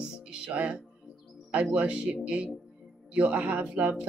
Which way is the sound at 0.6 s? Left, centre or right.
Centre.